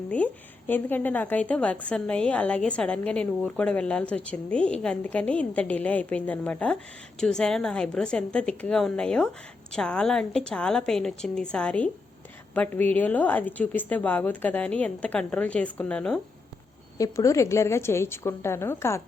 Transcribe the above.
ఎందుకంటే నాకైతే వర్క్స్ ఉన్నాయి, అలాగే సడన్గా నేను ఊరు కూడా వెళ్ళాల్సి వచ్చింది. ఇక అందుకని ఇంత డిలే అయిపోయింది అనమాట. చూసారా నా ఐబ్రోస్ ఎంత థిక్గా ఉన్నాయో, చాలా అంటే చాలా పెయిన్ వచ్చింది ఈసారి. బట్ వీడియోలో అది చూపిస్తే బాగోదు కదా అని ఎంత కంట్రోల్ చేసుకున్నాను. ఎప్పుడు రెగ్యులర్గా చేయించుకుంటాను.